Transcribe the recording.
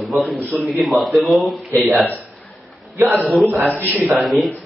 ما تو اصول می‌گیم ماده و هیئت. یا از حروف اصلیش می‌فهمید.